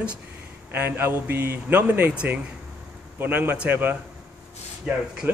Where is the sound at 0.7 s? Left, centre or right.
Right.